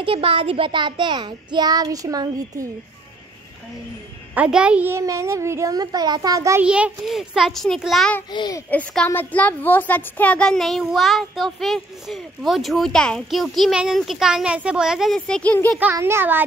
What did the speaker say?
के बाद ही बताते हैं क्या विश मांगी थी। अगर ये मैंने वीडियो में पढ़ा था, अगर ये सच निकला इसका मतलब वो सच थे, अगर नहीं हुआ तो फिर वो झूठ है, क्योंकि मैंने उनके कान में ऐसे बोला था जिससे कि उनके कान में आवाज़।